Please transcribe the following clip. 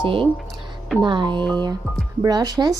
My brushes.